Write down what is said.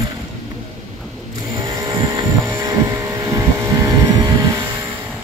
(no speech)